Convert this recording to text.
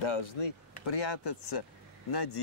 Должны прятаться на.